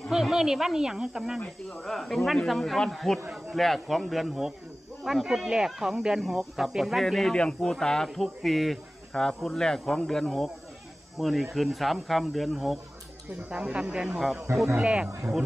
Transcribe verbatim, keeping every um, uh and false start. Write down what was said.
เมื่อเมื่อนี้วันนี้อย่างให้กำนันเป็นวันสำคัญ วันพุธแรกของเดือนหก วันพุธแรกของเดือนหก ครับ เป็นวัน ประเพณี ที่เฮา เลี้ยงปูตาทุกปีครับพุธแรกของเดือนหกเมื่อนี้คืนสามคำเดือนหก ขึ้นสามคำเดือนหก ครับ พุธแรก พุธ